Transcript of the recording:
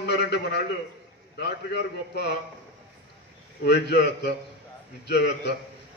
ఉన్నారంటే మన వాళ్ళు డాక్టర్ గారు గొప్ప వైద్యవేత్త, విద్యావేత్త.